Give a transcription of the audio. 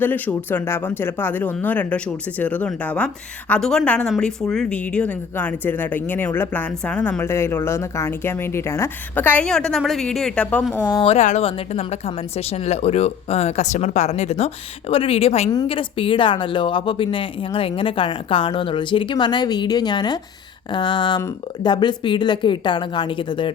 Shoots ഉണ്ടാവാം, ചിലപ്പോൾ അതിൽ ഒന്നോ രണ്ടോ ഷൂട്ട്സ് ചെറുതുണ്ടാവാം. അതുകൊണ്ടാണ് നമ്മൾ ഈ ഫുൾ വീഡിയോ നിങ്ങൾക്ക് കാണിച്ചിരുന്നത് കേട്ടോ. ഇങ്ങനെയുള്ള പ്ലാൻസാണ് നമ്മളുടെ കയ്യിലുള്ളതെന്ന് കാണിക്കാൻ വേണ്ടിയിട്ടാണ്. അപ്പോൾ കഴിഞ്ഞ വട്ടം നമ്മൾ വീഡിയോ ഇട്ടപ്പം ഒരാൾ വന്നിട്ട് നമ്മുടെ കമൻറ്റ് സെക്ഷനിൽ ഒരു കസ്റ്റമർ പറഞ്ഞിരുന്നു, ഒരു വീഡിയോ ഭയങ്കര സ്പീഡാണല്ലോ, അപ്പോൾ പിന്നെ ഞങ്ങൾ എങ്ങനെ കാണുമെന്നുള്ളത്. ശരിക്കും പറഞ്ഞാൽ വീഡിയോ ഞാൻ ഡബിൾ സ്പീഡിലൊക്കെ ഇട്ടാണ് കാണിക്കുന്നത്.